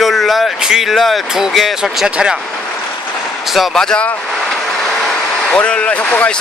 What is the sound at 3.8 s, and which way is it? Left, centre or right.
Speech, centre.